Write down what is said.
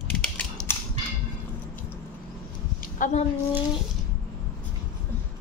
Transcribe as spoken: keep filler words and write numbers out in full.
अब हमने।